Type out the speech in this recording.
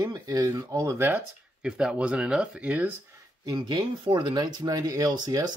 In all of that, if that wasn't enough, is in Game 4 of the 1990 ALCS.